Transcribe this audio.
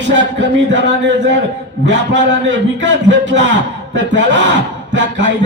कमी दराने जर व्यापाराने विकत घेतला तर त्याला त्या कायद्या.